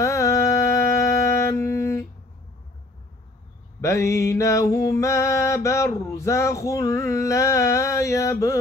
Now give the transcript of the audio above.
بينهما برزخ لا.